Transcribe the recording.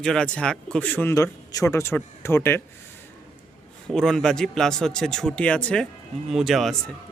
জোড়া ঝাঁক খুব সুন্দর, ছোট ছোট ঠোঁটের উড়নবাজি, প্লাস হচ্ছে ঝুটি আছে, মোজাও আছে।